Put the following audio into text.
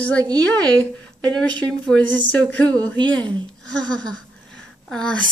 Like, yay! I never streamed before. This is so cool. Yay.